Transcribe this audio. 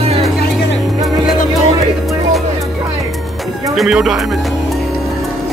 Give me your diamond.